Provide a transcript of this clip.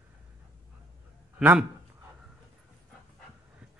5.